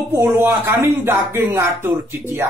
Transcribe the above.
Purwakaning daging atur titiang.